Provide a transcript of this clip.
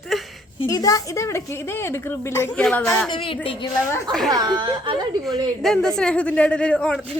ഇതെവിടേക്ക്? ഇത് ഏത് ക്രിബിൽ വെക്കാനുള്ളതാ? വീട്ടിലേക്കുള്ളതാ. അത് അടിപൊളിയായിട്ട്. ഇതെന്താ സ്നേഹത്തിന്റെ ഇടയിൽ ഓണത്തിന്?